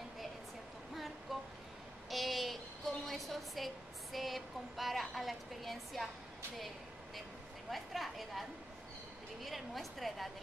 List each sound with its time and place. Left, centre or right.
1.3 s vehicle: centre
2.0 s a sound: centre
7.7 s a woman's voice: centre